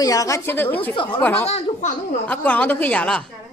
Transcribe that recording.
回家了，俺妻子过上，俺过上都回家了。